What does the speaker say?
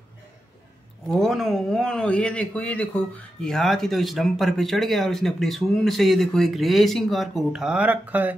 Oh no oh no, ये देखो ये देखो, ये हाथी तो इस डंपर पे चढ़ गया और इसने अपनी सूंड से ये देखो एक रेसिंग कार को उठा रखा है।